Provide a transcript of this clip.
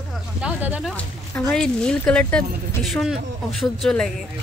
দাও দাদা দাও। আমার এই নীল কালারটা ভীষণ অসহ্য লাগে।